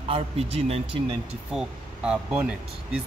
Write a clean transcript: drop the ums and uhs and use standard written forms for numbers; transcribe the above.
RPG 1994 bonnet. This